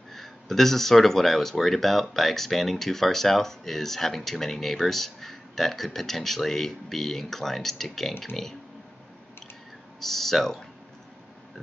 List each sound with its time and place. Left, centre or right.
0.1 s speech: centre
9.9 s speech: centre